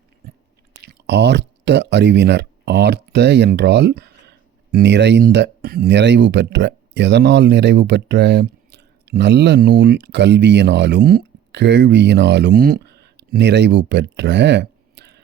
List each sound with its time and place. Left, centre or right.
1.0 s speech: right